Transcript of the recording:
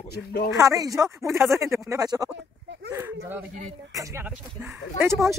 همه اینجا منتظر هندوانه بچه‌ها. اینجا بگیرید. چه باحال.